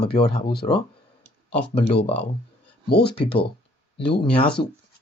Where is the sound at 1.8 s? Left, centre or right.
Left.